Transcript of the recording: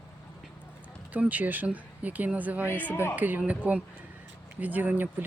Томчишин, який називає себе керівником відділення поліції.